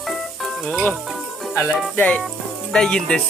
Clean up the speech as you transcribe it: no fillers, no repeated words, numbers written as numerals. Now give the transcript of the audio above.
โอ้ อะไรได้ยินแต่